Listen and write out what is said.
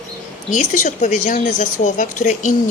Nie jesteś odpowiedzialny za słowa, które inni